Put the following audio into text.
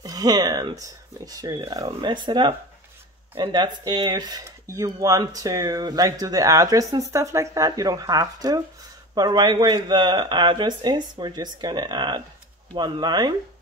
And make sure that I don't mess it up. And that's if you want to like do the address and stuff like that. You don't have to. But right where the address is, we're just gonna add one line.